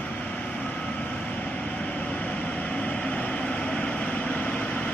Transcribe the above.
(no speech)